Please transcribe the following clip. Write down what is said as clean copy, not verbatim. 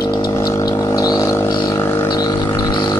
(no speech)